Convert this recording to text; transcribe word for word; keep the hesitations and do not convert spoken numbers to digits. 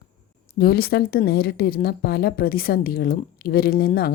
ജോലിസ്ഥലത്ത് നേരിട്ടിരുന്ന പല പ്രതിസന്ധികളും ഇവരിൽ നിന്ന്.